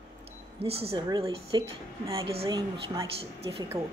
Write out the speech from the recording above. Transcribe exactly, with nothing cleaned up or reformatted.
This is a really thick magazine, which makes it difficult.